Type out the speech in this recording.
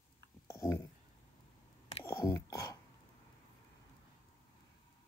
こう、こうか。